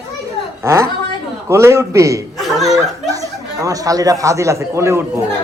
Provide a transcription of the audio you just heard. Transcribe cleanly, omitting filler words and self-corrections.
হ্যাঁ, কোলে উঠবি? ওরে, আমার শালিরা ফাজিল আছে, কোলে উঠবো।